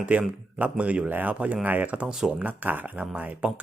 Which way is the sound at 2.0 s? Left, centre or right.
Centre.